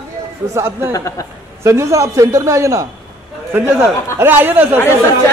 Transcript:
तो साथ में संजय सर, आप सेंटर में आइए ना। संजय सर, अरे आइए ना सर।